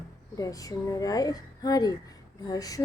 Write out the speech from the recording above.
ডয় শূন্য রায় হাঁড়ি, ঢয়।